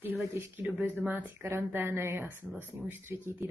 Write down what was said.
Téhle těžké době z domácí karantény. Já jsem vlastně už třetí týden.